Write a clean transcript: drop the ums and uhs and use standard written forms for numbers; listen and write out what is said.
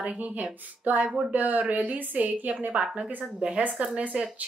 रही हैं तो I would really say कि अपने पार्टनर के साथ बहस करने से अच्छा।